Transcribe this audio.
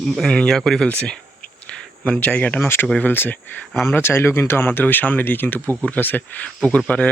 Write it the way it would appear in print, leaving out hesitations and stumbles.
ইয়া করে ফেলছে, মানে জায়গাটা নষ্ট করে ফেলছে। আমরা চাইলেও কিন্তু আমাদের ওই সামনে দিয়ে কিন্তু পুকুর কাছে, পুকুর পাড়ে।